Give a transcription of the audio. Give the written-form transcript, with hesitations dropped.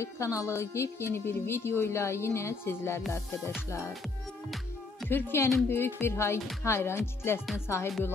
Kanalı yepyeni bir videoyla yine sizlerle arkadaşlar. Türkiye'nin büyük bir hayran kitlesine sahip olan